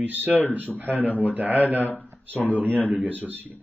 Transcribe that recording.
Seul, سبحانه وتعالى, sans ne rien lui associer.